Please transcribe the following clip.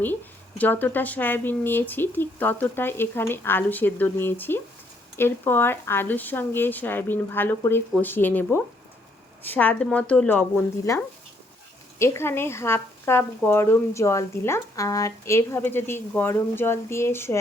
যতটা সয়াবিন নিয়েছি ঠিক ততটা এখানে আলু সেদ্ধ নিয়েছি। এরপর আলুর সঙ্গে সয়াবিন ভালো করে কষিয়ে নেব। স্বাদ মতো লবণ দিলাম। এখানে হাফ কাপ গরম জল দিলাম। আর এভাবে যদি গরম জল দিয়ে